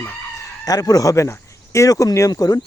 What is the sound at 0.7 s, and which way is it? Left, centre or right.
Speech, left.